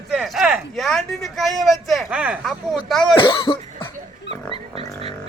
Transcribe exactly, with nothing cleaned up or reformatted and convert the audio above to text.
வச்சேன். ஏண்டின்னு கைய வச்சேன். அப்போ உன் டவர்.